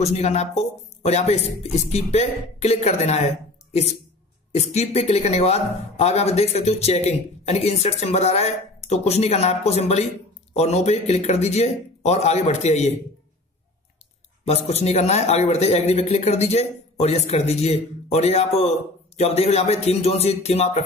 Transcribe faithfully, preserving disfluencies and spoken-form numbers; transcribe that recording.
कुछ नहीं करना आपको, और यहाँ पे स्किप पे क्लिक कर देना है। इस स्किप पे क्लिक करने के बाद आप यहाँ पे देख सकते हो चेकिंग यानी कि इंसर्ट सिंबल आ रहा है, तो कुछ नहीं करना आपको, सिंपली और नो पे क्लिक कर दीजिए और आगे बढ़ते आइए। बस कुछ नहीं करना है, आगे बढ़ते एग्री पे क्लिक कर दीजिए और यस कर दीजिए। और ये आप जो आप देख रहे हो यहाँ पे थीम जोन सी थीम आप।